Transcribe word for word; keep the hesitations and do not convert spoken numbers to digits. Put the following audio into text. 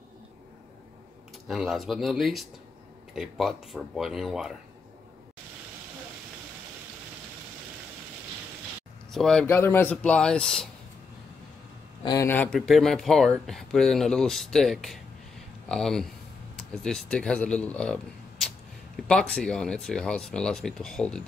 And last but not least, a pot for boiling water. So I've gathered my supplies and I have prepared my part. Put it in a little stick. Um, as this stick has a little uh, epoxy on it, so it allows me to hold it.